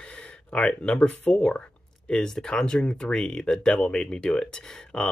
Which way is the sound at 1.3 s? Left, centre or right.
Centre.